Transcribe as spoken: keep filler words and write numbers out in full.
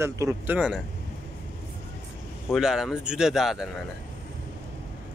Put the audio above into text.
Turibdi mana. Qo'ylarimiz juda dadil mana.